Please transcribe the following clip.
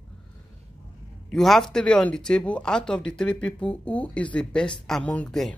You have three on the table. Out of the three people, who is the best among them?